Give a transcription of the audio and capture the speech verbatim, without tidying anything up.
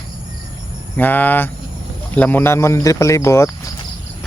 Nga lamunan mo ni diri palibot.